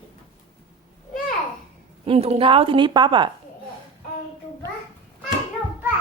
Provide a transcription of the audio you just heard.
ถุงเท้าทีนี้ปั๊บอ่ะ